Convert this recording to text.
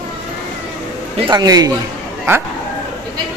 Ini tangi. Ha?